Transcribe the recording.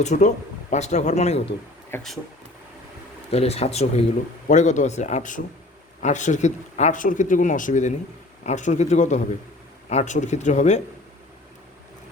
ছোটো পাঁচটা ঘর মানে কত? 100। তাহলে 700 হয়ে গেলো। পরে কত আছে? 800। 800-র ক্ষেত্রে কোনো অসুবিধা নেই। 800-র ক্ষেত্রে কত হবে? 800-র ক্ষেত্রে হবে।